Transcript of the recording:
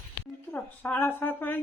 મિત્રો, 7:30 વાગી.